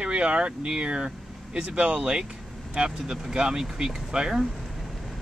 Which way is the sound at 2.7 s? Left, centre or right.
Centre.